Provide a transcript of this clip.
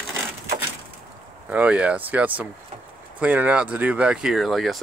Oh yeah, it's got some cleaning out to do back here, like I said.